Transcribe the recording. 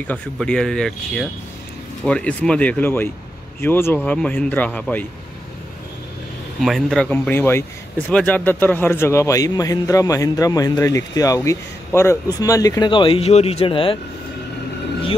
काफ़ी बढ़िया ले रखी है। और इसमें देख लो भाई, यो जो है महिंद्रा है भाई, महिंद्रा कंपनी भाई। इसमें ज़्यादातर हर जगह भाई महिंद्रा महिंद्रा महिंद्रा लिखते आओगी। और उसमें लिखने का भाई यो रीजन है।